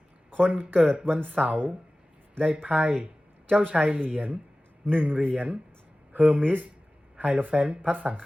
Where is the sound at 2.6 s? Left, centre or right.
Right.